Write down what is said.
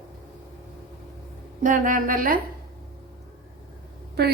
ഇതാണ് കണ്ടല്ലേ? ഇപ്പോൾ.